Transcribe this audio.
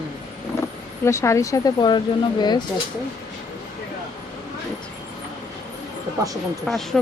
এগুলো শাড়ির সাথে পরার জন্য বেস্ট। 550।